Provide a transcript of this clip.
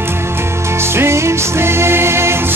Strange things.